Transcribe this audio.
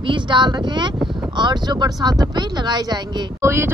बीज डाल रखे हैं और जो बरसातों पे लगाए जाएंगे। तो ये जो